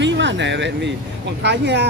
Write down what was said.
Mana ya Redmi? Makanya.